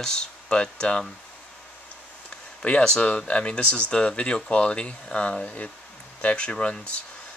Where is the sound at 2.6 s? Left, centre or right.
Left.